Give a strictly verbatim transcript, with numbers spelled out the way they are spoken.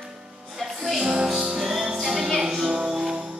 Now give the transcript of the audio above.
Step swing. Step and hitch.